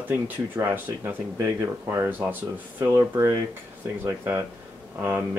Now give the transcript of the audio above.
Nothing too drastic, nothing big that requires lots of filler brick, things like that.